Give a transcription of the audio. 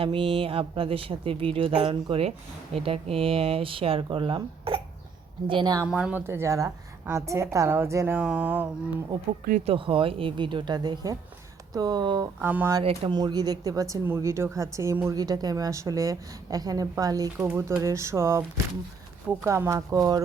আমি আপনাদের সাথে ভিডিও ধারণ করে এটাকে শেয়ার করলাম, যেন আমার মতে যারা আছে তারাও যেন উপকৃত হয় এই ভিডিওটা দেখে। তো আমার একটা মুরগি দেখতে পাচ্ছেন, মুরগিটাও খাচ্ছে। এই মুরগিটাকে আমি আসলে এখানে পালি কবুতরের সব পোকামাকড়।